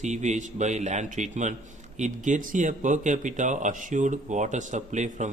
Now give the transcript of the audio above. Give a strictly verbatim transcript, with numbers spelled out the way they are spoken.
Sewage by land treatment. It gets a per capita assured water supply from.